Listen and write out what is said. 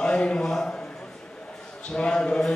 నమః. శివాయ గురవే.